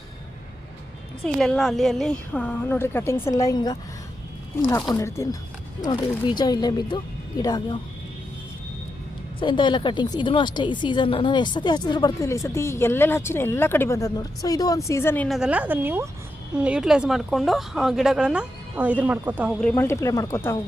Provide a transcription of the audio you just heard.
So ಇಲ್ಲೆಲ್ಲ ಅಲ್ಲಿ ಅಲ್ಲಿ ನೋಡಿರಿ, ಕಟ್ಟಿಂಗ್ಸ್ ಎಲ್ಲ ಹಿಂಗೆ ಹಿಂಗೆ ಹಾಕ್ಕೊಂಡಿರ್ತೀನಿ ನೋಡಿರಿ. ಬೀಜ ಇಲ್ಲೇ ಬಿದ್ದು ಗಿಡ ಆಗ್ಯಾವ. ಸೊ ಇಂಥವೆಲ್ಲ ಕಟ್ಟಿಂಗ್ಸ್. ಇದೂ ಅಷ್ಟೇ, ಈ ಸೀಸನ್ ನಾನು ಎಷ್ಟು ಸತಿ ಹಚ್ಚಿದ್ರು ಬರ್ತಿಲ್ಲ. ಈ ಸತಿ ಎಲ್ಲೆಲ್ಲಿ ಹಚ್ಚಿನ ಎಲ್ಲ ಕಡೆ ಬಂದದ ನೋಡಿರಿ. ಸೊ ಇದು ಒಂದು ಸೀಸನ್ ಏನದಲ್ಲ, ಅದನ್ನು ನೀವು ಯೂಟಿಲೈಸ್ ಮಾಡಿಕೊಂಡು ಗಿಡಗಳನ್ನು ಇದನ್ನು ಮಾಡ್ಕೋತಾ ಹೋಗ್ರಿ, ಮಲ್ಟಿಪ್ಲೈ ಮಾಡ್ಕೋತಾ ಹೋಗ್ರಿ.